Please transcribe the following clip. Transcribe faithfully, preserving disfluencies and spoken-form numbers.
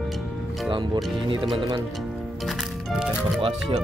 Lamborghini teman-teman. Kita evakuasi yuk.